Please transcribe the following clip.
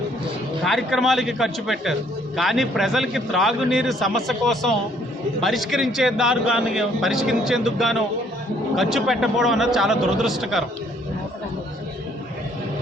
కార్యక్రమాలకి ఖర్చు పెట్టారు. కానీ ప్రజలకి త్రాగునీరు సమస్య కోసం పరిష్కరించేందుకు గాను ఖర్చు పెట్టకపోవడం అన్నది చాలా దురదృష్టకరం.